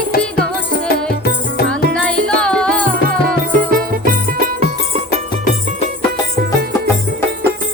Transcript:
কি দোষে কান্দাইল।